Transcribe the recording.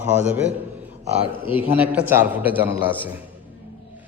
খাওয়া যাবে। আর এইখানে একটা 4 ফুটের জানালা আছে।